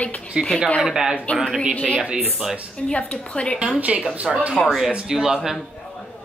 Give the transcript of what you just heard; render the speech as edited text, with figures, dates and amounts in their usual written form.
So you pick out random bags, put it on a pizza, you have to eat a slice. And you have to put it. I'm Jacob Sartorius. Do you love him?